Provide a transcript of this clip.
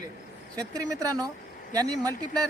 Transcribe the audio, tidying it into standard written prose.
शेतकरी मित्रांनो, यांनी मल्टीप्लायर.